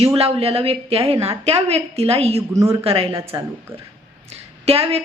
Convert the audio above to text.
जीव लावलेला व्यक्ती आहे ना, त्या व्यक्तीला इग्नोर करायला चालू कर. त्या व्यक्ती.